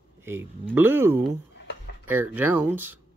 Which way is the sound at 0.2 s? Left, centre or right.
Centre.